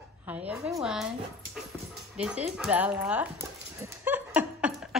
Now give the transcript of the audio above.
Hi everyone. This is Bella.